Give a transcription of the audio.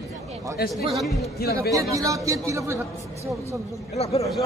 Tira tira tira.